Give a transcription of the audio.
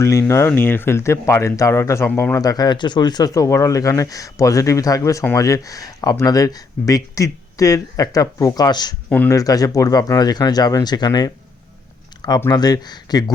নির্ণয়ও নিয়ে ফেলতে পারেন, তারও একটা সম্ভাবনা দেখা যাচ্ছে। শরীর স্বাস্থ্য ওভারঅল এখানে পজিটিভই থাকবে। সমাজে আপনাদের ব্যক্তিত্বের একটা প্রকাশ অন্যের কাছে পড়বে। আপনারা যেখানে যাবেন সেখানে আপনাদেরকে।